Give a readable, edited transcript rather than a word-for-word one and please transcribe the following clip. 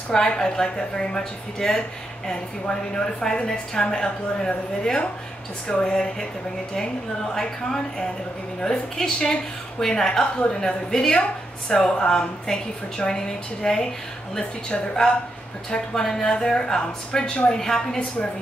Subscribe. I'd like that very much if you did. And if you want to be notified the next time I upload another video, just go ahead and hit the ring-a-ding little icon and it'll give you notification when I upload another video. So thank you for joining me today. Lift each other up, protect one another, spread joy and happiness wherever